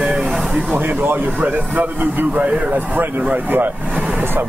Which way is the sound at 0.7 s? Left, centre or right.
Right.